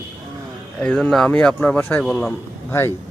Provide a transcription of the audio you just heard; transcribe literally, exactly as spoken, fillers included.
এই জন্য আমি আপনার বাসায় বললাম ভাই।